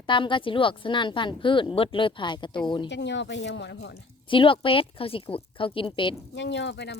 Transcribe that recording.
ตำก็สิลวกสนั่นพันพื้นเบิดเลยผายกระตูนี่ จังยอไปยังหมอน้ำหอนนะ สิลวกเป็ดเขากินเป็ด ยังยอไปนำ